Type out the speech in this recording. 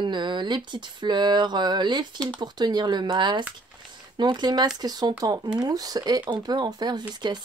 Les petites fleurs, les fils pour tenir le masque. Donc les masques sont en mousse et on peut en faire jusqu'à